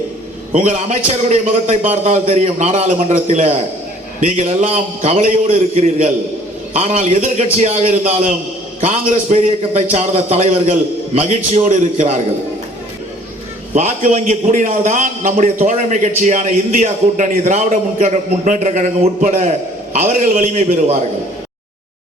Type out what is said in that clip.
உங்கள் அமைச்சர்களுடைய முகத்தை பார்த்தால் தெரியும், நாடாளுமன்றத்தில் நீங்கள் எல்லாம் கவலையோடு இருக்கிறீர்கள். ஆனால் எதிர்க்கட்சியாக இருந்தாலும் காங்கிரஸ் பேரியக்கத்தை சார்ந்த தலைவர்கள் மகிழ்ச்சியோடு இருக்கிறார்கள். வாக்கு வங்கி கூடினால்தான் நம்முடைய தோழமை கட்சியான இந்தியா கூட்டணி, திராவிட முன்னேற்ற கழகம் உட்பட அவர்கள் வலிமை பெறுவார்கள்.